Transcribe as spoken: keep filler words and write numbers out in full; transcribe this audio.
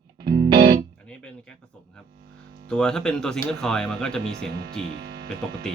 อันนี้เป็นแก๊กผสมครับ ตัวถ้าเป็นตัว single coil มันก็จะมีเสียงจี่เป็นปกติ